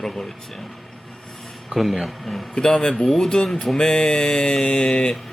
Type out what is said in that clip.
버리지. 그렇네요. 그 다음에 모든 도매.